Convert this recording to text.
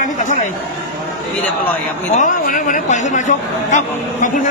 พิกัดเท่าไหร่ มีแต่ปล่อยครับมี อ๋อวันนั้นปล่อยขึ้นมาชกครับขอบคุณครับ